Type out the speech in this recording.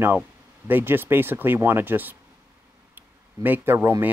They just basically want to just make their